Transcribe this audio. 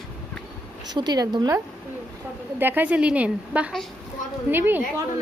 সুতির একদম না, দেখাইছে লিনেন। বাহ, নিবি?